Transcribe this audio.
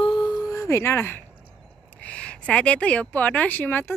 Pem no lawm. Xav tias tuaj yuav pom no tab sis mas tuaj